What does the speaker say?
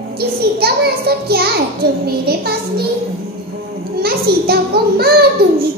कि सीता में ऐसा क्या है जो मेरे पास नहीं? मैं सीता को मार दूंगी।